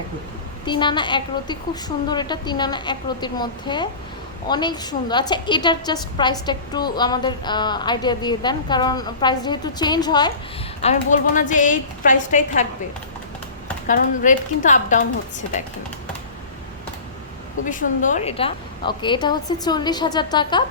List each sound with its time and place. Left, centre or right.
0.6 s a woman's voice: centre
13.8 s a woman's voice: left
17.7 s a woman's voice: left